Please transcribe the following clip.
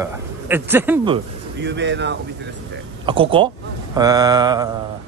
え、全部有名なお店ですって。あ、ここ？へえ。